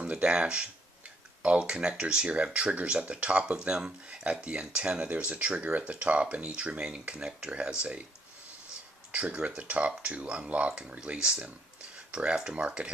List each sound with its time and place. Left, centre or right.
0.0 s speech: right
9.1 s speech: right